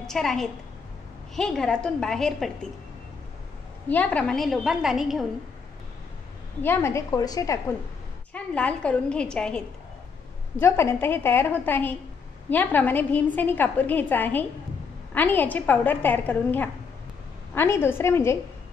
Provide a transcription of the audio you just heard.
मच्छर आहेत हे घरातून बाहेर पडतील. याप्रमाणे लोबानदाणी घेऊन यामध्ये कोळसे टाकून छान लाल करून घ्यायचे आहेत. जोपर्यंत हे तयार होत आहे याप्रमाणे भीमसेनी कापूर घ्यायचा आहे आणि याची पावडर तयार करून घ्या. आणि दुसरे म्हणजे.